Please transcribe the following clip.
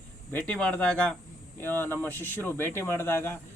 ಭೇಟಿ ಮಾಡಿದಾಗ, ನಮ್ಮ ಶಿಷ್ಯರು ಭೇಟಿ ಮಾಡಿದಾಗ.